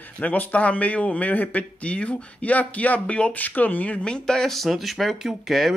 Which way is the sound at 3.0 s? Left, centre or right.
Left.